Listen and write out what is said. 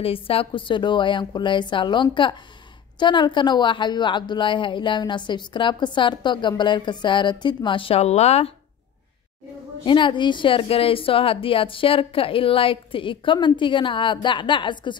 Helaysaa. Kusoo dhowow ayaan ku leeyahay saaloonka. Channelkana waa Xabiibo Cabdulaahi. Ha ilaawina subscribe ka saarto, gambaleelka saaratid, maasha Allah, inaad ii share garayso. Haddii aad shareka iyo liketa iyo commentigana aad dhacdhac iska.